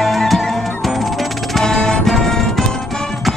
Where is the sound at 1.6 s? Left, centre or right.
Centre.